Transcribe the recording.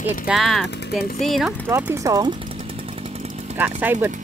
เอ็ดจ้า เปลี่ยนซี่เนาะ รอบที่สอง กะใส่เบิด